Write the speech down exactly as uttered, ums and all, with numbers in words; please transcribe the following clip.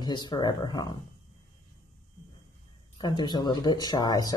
His forever home. Gunther's a little bit shy, so